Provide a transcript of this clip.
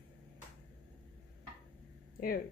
Ew.